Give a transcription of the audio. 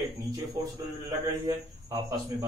नीचे फोर्स लग रही है, आपस में।